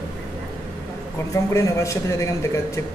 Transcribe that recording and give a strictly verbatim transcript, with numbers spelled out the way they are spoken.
Confirm করে নেওয়ার সাথে সাথে এখানে দেখাচ্ছে।